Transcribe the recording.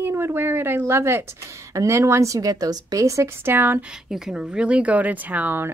Would wear it. I love it. And then once you get those basics down, you can really go to town.